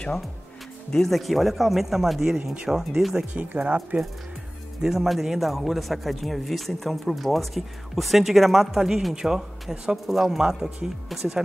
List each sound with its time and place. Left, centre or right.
0.9 s a man's voice: centre
2.3 s speech: centre
3.3 s speech: right
4.8 s a man's voice: centre